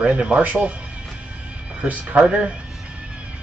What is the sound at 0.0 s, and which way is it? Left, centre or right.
Speech, right.